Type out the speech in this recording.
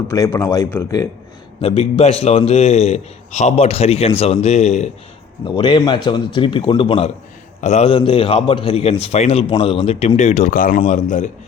Play பண்ண வாய்ப்பு இருக்குது. இந்த பிக் பேஷில் வந்து ஹாபார்ட் ஹரிகன்ஸை வந்து இந்த ஒரே மேட்சை வந்து திருப்பி கொண்டு போனார். அதாவது வந்து Hobart hurricanes final போனது வந்து டிம் டேவிட் ஒரு காரணமாக இருந்தார்.